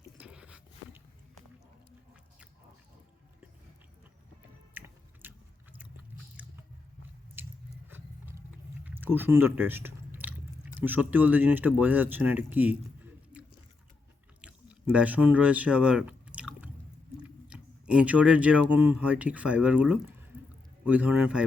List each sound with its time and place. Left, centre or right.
0.2 s a sound: centre
4.8 s music: centre
5.2 s chewing: centre
7.4 s chewing: centre
10.8 s speech: centre
13.3 s chewing: centre
14.4 s a sound: centre
17.2 s speech: centre
20.3 s a sound: centre
20.8 s a man's voice: centre